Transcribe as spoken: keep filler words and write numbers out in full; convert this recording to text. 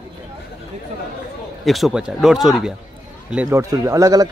એકસો પચાસ, દોઢસો રૂપિયા. એટલે દોઢસો રૂપિયા અલગ અલગ.